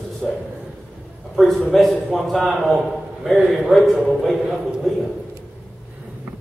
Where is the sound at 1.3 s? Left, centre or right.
Centre.